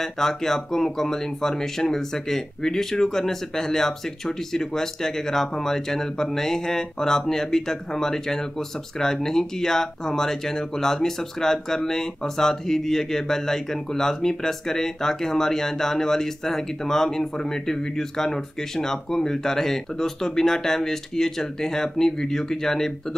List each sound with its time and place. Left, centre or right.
0.0 s speech: centre